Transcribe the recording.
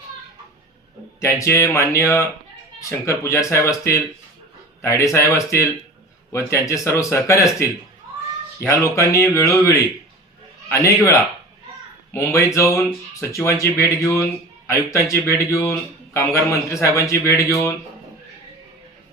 त्यांचे माननीय शंकर पुजारी साहेब असतील, तायडे साहेब असतील व त्यांचे सर्व सहकारी असतील, ह्या लोकांनी वेळोवेळी अनेक वेळा मुंबईत जाऊन सचिवांची भेट घेऊन, आयुक्तांची भेट घेऊन, कामगार मंत्री साहेबांची भेट घेऊन.